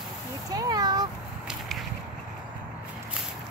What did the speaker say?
Your tail.